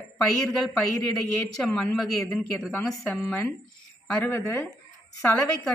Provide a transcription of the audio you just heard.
பயிர்கள் பயிரிட ஏற்ற மண் வகை எதுன்னு கேட்டிருக்காங்க, செம்மண். 60 சலவை.